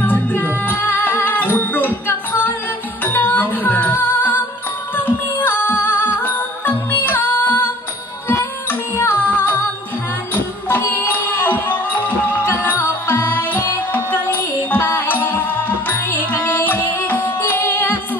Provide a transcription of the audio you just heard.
เหลือง คุณนุ่น กับคน โดนหอมต้องไม่ยอมต้องไม่ยอม และไม่ยอมทันที ก็หลอกไป ก็หลีกไป ไม่ก็หนี เยี่ยม